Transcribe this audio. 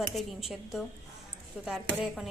ভাতে ডিম সেদ্ধ। তো তারপরে এখন।